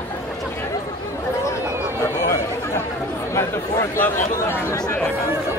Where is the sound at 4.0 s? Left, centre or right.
Left.